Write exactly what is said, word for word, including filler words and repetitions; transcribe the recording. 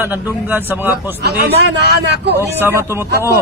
Nadunggan sa mga apostoles Ang Ama naa nako. O sa mga tumutuo.